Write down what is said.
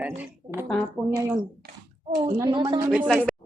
Tinatapon niya yun. Oh, Inano man yun Wait lang.